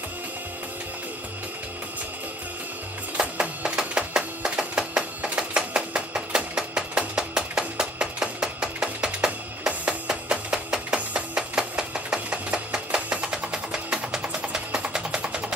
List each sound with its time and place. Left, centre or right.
3.2 s music: centre
5.8 s a sound: centre
8.8 s music: centre